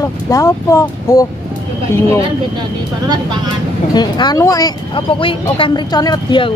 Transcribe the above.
Lah apa? Boh, bingung. Anu apa kuwi akeh mricane wedi aku.